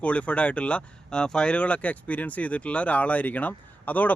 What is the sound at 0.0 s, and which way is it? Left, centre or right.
Speech, left.